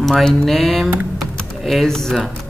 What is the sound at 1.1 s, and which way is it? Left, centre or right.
Typing, centre.